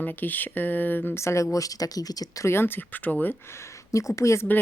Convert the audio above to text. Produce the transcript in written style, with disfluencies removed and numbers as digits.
Jakichś zaległości takich, wiecie, trujących pszczoły. Nie kupuję z byle